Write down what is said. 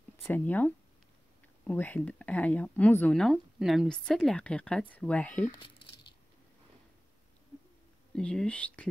الثانية واحد هيا موزونة، نعملو 6 العقيقات، 1 2.